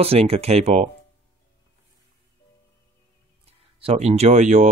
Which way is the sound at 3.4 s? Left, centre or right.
Right.